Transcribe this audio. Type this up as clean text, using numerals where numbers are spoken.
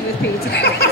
With Peter.